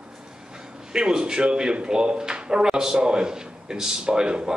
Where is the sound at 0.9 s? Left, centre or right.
Centre.